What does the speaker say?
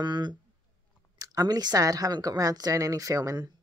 I'm really sad I haven't got round to doing any filming.